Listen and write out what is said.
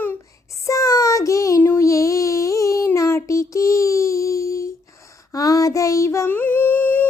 సాగేను ఏ నాటికి, ఆ దైవం.